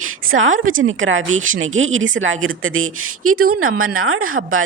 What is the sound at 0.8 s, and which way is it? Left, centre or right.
Speech, right.